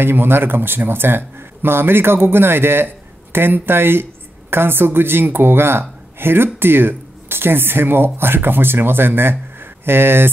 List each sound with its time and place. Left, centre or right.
0.0 s speech: right